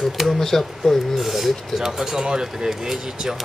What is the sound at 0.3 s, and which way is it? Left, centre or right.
Speech, centre.